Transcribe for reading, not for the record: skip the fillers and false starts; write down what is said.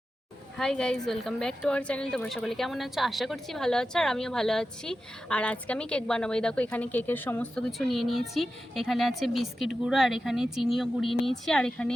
Hi guys, welcome back to our channel. তোমরা সকলে কেমন আছো? আশা করছি ভালো আছো, আর আমিও ভালো আছি। আর আজকে আমি কেক বানাবো। এই দেখো, এখানে কেকের সমস্ত কিছু নিয়ে নিয়েছি। এখানে আছে বিস্কিট গুঁড়ো, আর এখানে চিনিও গুঁড়িয়ে নিয়েছি, আর এখানে।